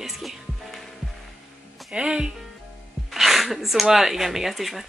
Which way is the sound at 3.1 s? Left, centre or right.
Centre.